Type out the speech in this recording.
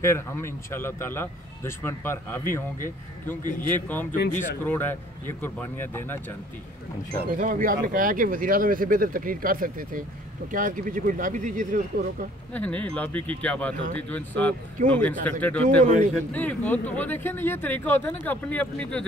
फिर हम इंशाअल्लाह ताला दुश्मन पर हावी होंगे, क्योंकि ये कौम जो 20 करोड़ है, ये कुर्बानियाँ देना जानती है। साहब, अभी आपने कहा कि वज़ीर आज़म ऐसे बेहतर तकरीर कर सकते थे, तो क्या इसके पीछे कोई लॉबी थी जिसने उसको रोका? नहीं, लॉबी की क्या बात होती है, जो इंसान लोग इंस्ट्रक्टेड होते हैं। नहीं, वो तो वो देखें ना, ये तरीका होता है ना कि अपनी अपनी जो।